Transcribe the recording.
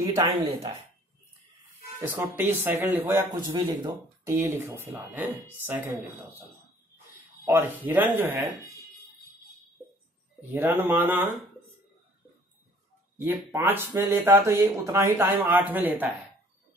T time लेता है। इसको टी सेकंड लिखो या कुछ भी लिख दो, टी लिखो फिलहाल है, सेकंड लिख दो चलो। और हिरन जो है, हिरन माना ये 5 में लेता है तो ये उतना ही टाइम 8 में लेता है।